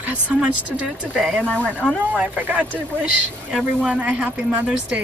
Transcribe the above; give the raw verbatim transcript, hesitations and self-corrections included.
Got so much to do today, and I went, oh no, I forgot to wish everyone a happy Mother's Day.